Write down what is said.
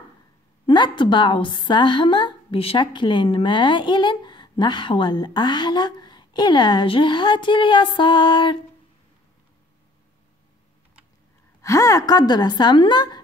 نتبع السهم بشكل مائل نحو الأعلى إلى جهة اليسار. ها قد رسمنا.